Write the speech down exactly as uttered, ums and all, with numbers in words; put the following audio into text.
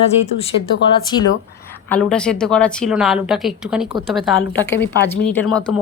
যেহেতু সেদ্ধ করা ছিল, আলুটা সেদ্ধ করা ছিল না, আলুটাকে একটুখানি করতে হবে। তো আলুটাকে আমি পাঁচ মিনিটের মতো।